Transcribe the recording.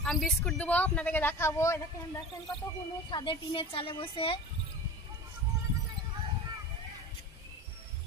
আমি বিস্কুট দেবো, আপনাদেরকে দেখাবো। দেখেন দেখেন কত হুনু ছাদে টিনের চালে বসে।